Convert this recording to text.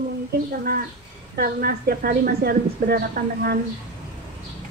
Mungkin karena setiap hari masih harus berhadapan dengan.